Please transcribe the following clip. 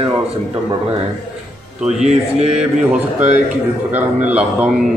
और सिम्टम बढ़ रहे हैं, तो ये इसलिए भी हो सकता है कि जिस प्रकार हमने लॉकडाउन।